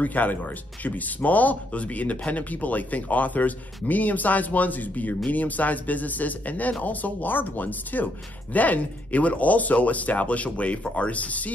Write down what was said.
Three categories. Should be small, those would be independent people, like think authors, medium-sized ones, these would be your medium-sized businesses, and then also large ones too. Then it would also establish a way for artists to see